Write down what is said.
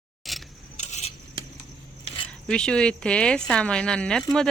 विशू इथे सामान आणण्यात मदत.